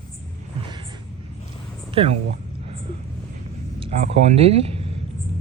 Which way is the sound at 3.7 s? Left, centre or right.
Centre.